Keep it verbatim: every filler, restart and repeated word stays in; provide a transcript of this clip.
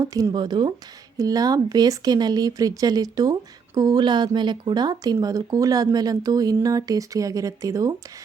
ತಿನ್ಬೋದು. ಇಲ್ಲ ಬೇಸಿಗೆನಲ್ಲಿ ಫ್ರಿಜ್ಜಲ್ಲಿಟ್ಟು ಕೂಲ್ ಆದಮೇಲೆ ಕೂಡ ತಿನ್ಬೋದು. ಕೂಲ್ ಆದಮೇಲಂತೂ ಇನ್ನೂ ಟೇಸ್ಟಿಯಾಗಿರುತ್ತಿದು.